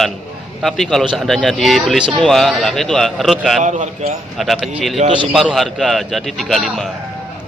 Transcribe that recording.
Tapi kalau seandainya dibeli semua, lah itu urut kan? Separuh harga. Ada kecil itu separuh harga, jadi 35.